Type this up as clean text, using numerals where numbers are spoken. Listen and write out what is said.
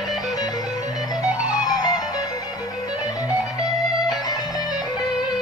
(no speech)